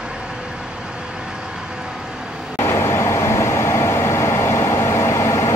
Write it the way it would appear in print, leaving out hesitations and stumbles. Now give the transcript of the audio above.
(no speech)